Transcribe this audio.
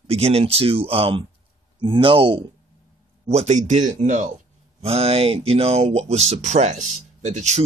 Beginning to know what they didn't know, right? You know, what was suppressed, that the truth.